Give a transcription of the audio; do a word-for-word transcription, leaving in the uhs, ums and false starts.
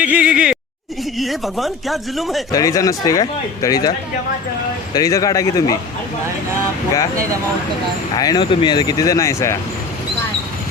ये भगवान, क्या जुलुम है. तळीचा नसते का? तळीचा तळीचा काढा की तुम्ही. का आहे ना तुम्ही आता किती जण आहे सा?